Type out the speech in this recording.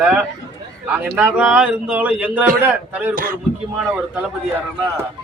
நாங்கள் என்னதான் இருந்தாலும் எங்களை விட தலைவருக்கு ஒரு முக்கியமான ஒரு தளபதி யாருன்னா.